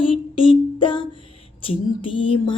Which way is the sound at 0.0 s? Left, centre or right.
Centre.